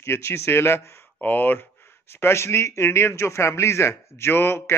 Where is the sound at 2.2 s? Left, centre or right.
Left.